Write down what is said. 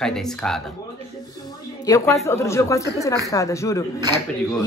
Cai da escada. Outro dia eu quase que eu pensei na escada, juro. É perigoso.